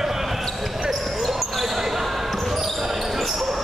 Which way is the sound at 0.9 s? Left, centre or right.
Centre.